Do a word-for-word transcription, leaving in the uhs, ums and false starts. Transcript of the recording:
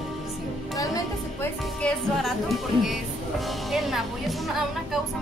Sí. Realmente se puede decir que es barato porque es en apoyo a una, a una causa.